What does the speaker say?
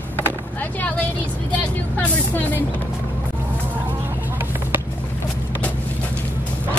Watch out, ladies, we got newcomers coming.